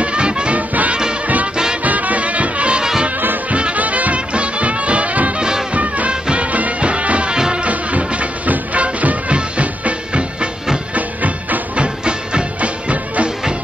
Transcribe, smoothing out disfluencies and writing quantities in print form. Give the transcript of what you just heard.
(no speech)